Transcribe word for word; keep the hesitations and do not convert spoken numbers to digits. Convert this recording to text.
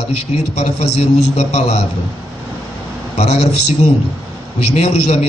Inscrito para fazer uso da palavra. Parágrafo segundo. Os membros da mesa